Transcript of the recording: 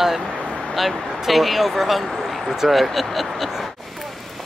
I'm taking over Hungary. That's right.